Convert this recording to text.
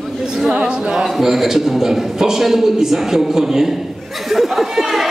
Uwaga, czytam dalej. Poszedł i zapiął konie.